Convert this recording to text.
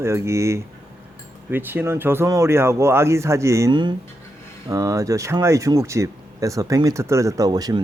여기 위치는 조선오리하고 아기 사진 저 샹하이 중국집에서 100m 떨어졌다고 보시면.